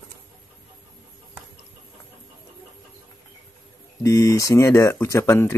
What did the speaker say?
Di sini ada ucapan